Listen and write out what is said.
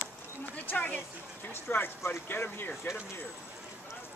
Give him a good target. Two strikes, buddy. Get him here. Get him here.